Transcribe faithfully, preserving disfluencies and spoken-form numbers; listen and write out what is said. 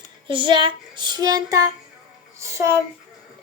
Że święta są.